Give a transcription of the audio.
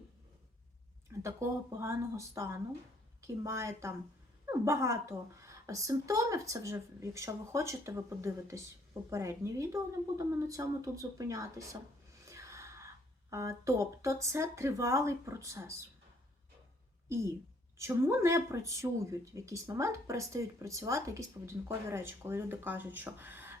Такого поганого стану, який має там, ну, багато симптомів. Це вже, якщо ви хочете, ви подивитесь попереднє відео, не будемо на цьому тут зупинятися. Тобто це тривалий процес. І чому не працюють в якийсь момент, перестають працювати якісь поведінкові речі, коли люди кажуть, що